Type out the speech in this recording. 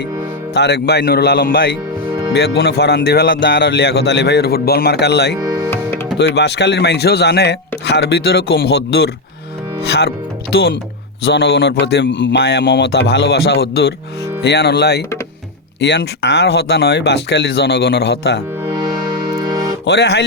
তারেক ভাই, নুরুল আলম ভাই, বেগ্গুনে ফরান দি ফেলাদ্দে আঁরার Liaquat Ali ভাইয়র football marker লাই। তই বাঁশখালীর মাইনষেও জানে হার ভিতরে কুম হদ্দুর, হারত্তুন জনগণর প্রতি মায়া মমতা ভালোবাসা হদ্দুর, ইয়ানর লাই, ইয়ান আঁর হতা নয়, বাঁশখালীর জনগণর হতা। ওরে হাইল্লা।